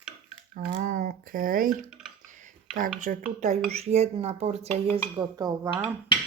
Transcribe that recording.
Ok. Także tutaj już jedna porcja jest gotowa.